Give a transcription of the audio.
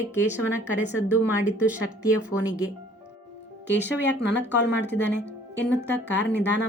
ಕೇಶವನ ಕರೆ ಸದ್ದು ಮಾಡಿತು ಶಕ್ತಿಯ ಫೋನಿಗೆ. ಕೇಶವ್ ಯಾಕೆ ನನಗೆ ಕಾಲ್ ಮಾಡ್ತಿದ್ದಾನೆ ಎನ್ನುತ್ತಾ ಕಾರ್ ನಿಧಾನ.